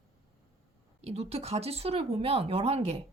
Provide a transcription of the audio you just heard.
이 노트 가지 수를 보면 11개.